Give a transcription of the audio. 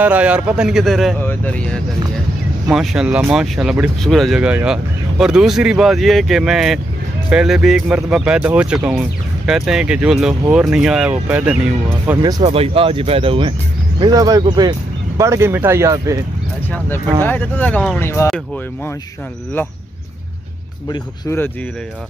रहा यार, पता नहीं किधर है। इधर ही है, इधर ही है। माशाल्लाह माशाल्लाह, बड़ी खूबसूरत जगह यार। और दूसरी बात ये है कि मैं पहले भी एक मरतबा पैदा हो चुका हूँ। कहते हैं कि जो लाहौर नहीं आया वो पैदा नहीं हुआ, और मिसबा भाई आज ही पैदा हुए हैं। मिसबा भाई को पे बढ़ गई मिठाई यहाँ पे। अच्छा, मिठाई तो तुझे कमावनी वाह। होए माशाल्लाह, बड़ी खूबसूरत झील है यार।